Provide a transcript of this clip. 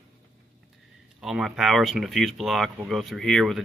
All my powers from the fuse block will go through here with a